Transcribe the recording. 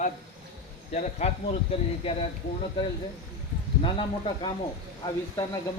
જ્યારે ખાતમુહૂર્ત કરી છે ત્યારે આજ પૂર્ણ કરેલ છે. નાના મોટા કામો આ વિસ્તારના ગમે.